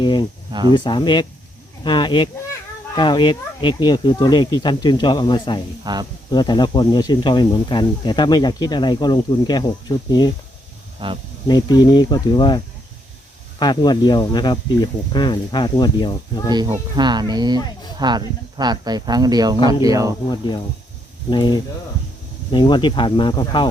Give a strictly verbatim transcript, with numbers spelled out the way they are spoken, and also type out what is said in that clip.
อง ครับ หรือ สามเอ็กซ์ ห้าเอ็กซ์ เก้าเอ็กซ์ X นี่ก็คือตัวเลขที่ท่านชื่นชอบเอามาใส่ ครับ เพื่อแต่ละคนเนี่ยชื่นชอบไม่เหมือนกัน แต่ถ้าไม่อยากคิดอะไรก็ลงทุนแค่ หก ชุดนี้ ครับ ในปีนี้ก็ถือว่าพลาดงวดเดียวนะครับ ปี หกห้านี่พลาดงวดเดียวนะครับ ปีหกห้านี้พลาดพลาดไปครั้งเดียวครั้งเดียว งวดเดียว งวดเดียว ในในงวดที่ผ่านมาก็เข้า